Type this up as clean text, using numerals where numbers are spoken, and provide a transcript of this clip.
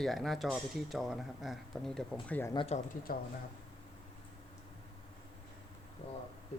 ยายหน้าจอไปที่จอนะครับ ตอนนี้เดี๋ยวผมขยายหน้าจอไปที่จอนะครับ ก็ปิด